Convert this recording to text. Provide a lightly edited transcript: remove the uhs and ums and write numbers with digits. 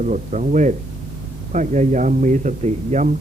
ลดสังเวช พยายามมีสติย้ำ